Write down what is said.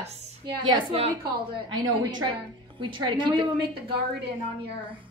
Yes. Yeah, that's what we called it. I know, we try to keep it. And then we will make the garden on your.